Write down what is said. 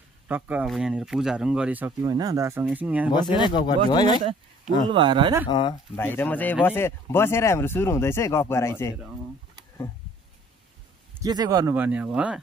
टक्क अब यहाँनिर पूजाहरू पनि गरिसक्यौँ होइन, दासँग एकछिन यहाँ बसेरै गफ गरिदिउँ है। कुल भएर होइन। भाइ र म चाहिँ बसेर हाम्रो सुरु हुँदैछ है गफ गराइ चाहिँ। के चाहिँ गर्नुपर्ने अब?